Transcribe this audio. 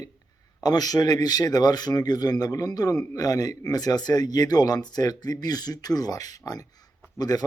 Ama şöyle bir şey de var. Şunu göz önünde bulundurun. Yani mesela 7 olan sertliği bir sürü tür var. Hani bu defa.